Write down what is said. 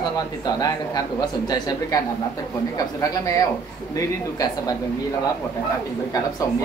ซาลอนติดต่อได้นะครับ หรือว่าสนใจใช้บริการอาบน้ำตัดขนให้กับสุนัขและแมวดื้อดิ้นดูกัดสะบัดแบบนี้เรารับหมดนะครับมีบริการรับส่งมี